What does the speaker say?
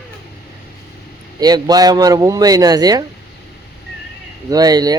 એક ભાઈ અમારા મુંબઈના છે, જોઈ લે.